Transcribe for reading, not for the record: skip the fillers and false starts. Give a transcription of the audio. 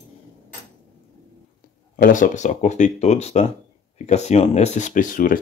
Olha só, pessoal, cortei todos, tá? Fica assim, ó, nessa espessura.